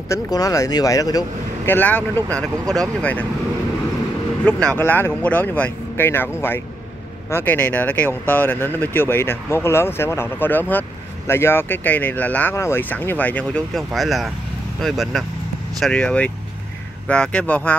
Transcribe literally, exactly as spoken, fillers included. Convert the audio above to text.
Tính của nó là như vậy đó cô chú. Cái lá nó lúc nào nó cũng có đốm như vậy nè, lúc nào cái lá nó cũng có đốm như vậy, cây nào cũng vậy. Đó, cây này nè là cây còn tơ nè nên nó mới chưa bị nè, mốt có lớn sẽ bắt đầu nó có đốm hết. Là do cái cây này là lá của nó bị sẵn như vậy nha cô chú, chứ không phải là nó bị bệnh đâu. Sari. Và cái vò hoa.